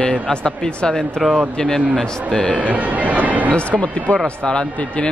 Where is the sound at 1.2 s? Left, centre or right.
Centre.